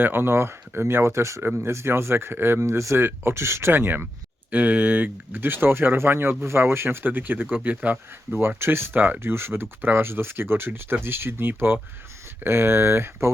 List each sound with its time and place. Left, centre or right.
0.0 s speech: right
8.4 s speech: right